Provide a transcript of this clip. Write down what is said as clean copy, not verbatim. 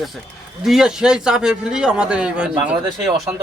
দিয়ে সেই চাপে ফেলি আমাদের এইভাবে। বাংলাদেশে অশান্ত।